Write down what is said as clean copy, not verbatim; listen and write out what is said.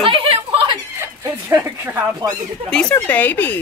I hit one. It's going to crap on you guys. These are babies.